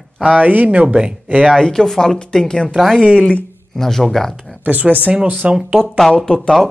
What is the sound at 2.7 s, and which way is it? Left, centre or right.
Speech, centre.